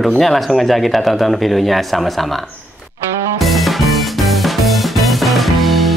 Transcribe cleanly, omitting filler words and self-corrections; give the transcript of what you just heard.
Produknya, langsung aja kita tonton videonya sama-sama.